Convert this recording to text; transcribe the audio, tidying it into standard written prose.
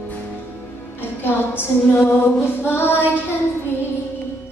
I've got to know if I can be.